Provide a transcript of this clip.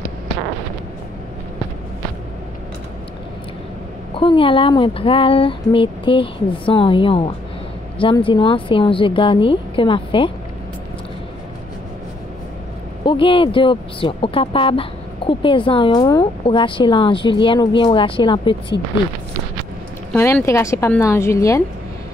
Kounya la mwen pral mete zonyon an. Jan m di nou an, se yon ze garni ke m ap fè. Ou gen 2 opsyon. Ou kapab koupe zonyon ou, ou rache l an julienne oubyen ou rache l an peti de. Mwen menm m te rache pa m nan an julienne.